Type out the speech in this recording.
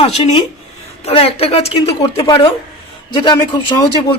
আসেনি, তাহলে একটা কাজ কিন্তু করতে পারো, যেটা আমি খুব সহজে বলতে।